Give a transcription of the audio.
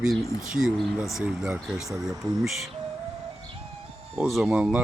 2002 yılında sevgili arkadaşlar yapılmış. O zamanlar.